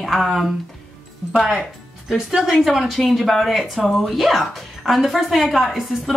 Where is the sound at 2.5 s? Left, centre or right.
Centre.